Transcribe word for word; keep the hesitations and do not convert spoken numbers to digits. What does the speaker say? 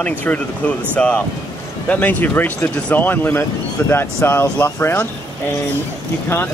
Running through to the clew of the sail. That means you've reached the design limit for that sail's luff round, and you can't